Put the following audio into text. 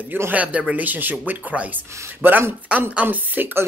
If you don't have that relationship with Christ. But I'm sick of